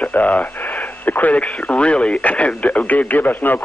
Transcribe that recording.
The critics really give us no